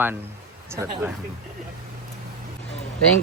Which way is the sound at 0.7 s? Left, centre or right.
Centre.